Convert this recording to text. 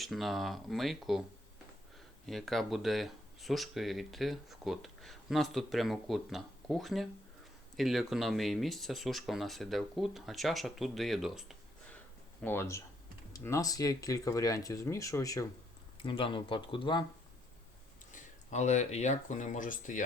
На мийку, яка буде сушкою йти в кут. У нас тут прямокутна кухня, і для економії місця сушка у нас йде в кут, а чаша тут, де є доступ. Отже, у нас є кілька варіантів змішувачів, у даному випадку два. Але як вони можуть стояти?